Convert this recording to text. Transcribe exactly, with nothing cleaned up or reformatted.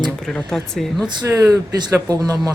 При ротації? Ну, це після повномасштабного.